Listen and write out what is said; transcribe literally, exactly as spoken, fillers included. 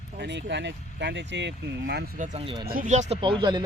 आणि कांद्या कांद्याचे मान सुद्धा चांगली व्हायला खूप जास्त पाऊस झालेला.